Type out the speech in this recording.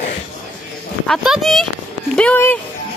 A tady byly.